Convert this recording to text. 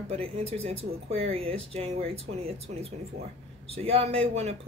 But it enters into Aquarius January 20th, 2024. So y'all may want to put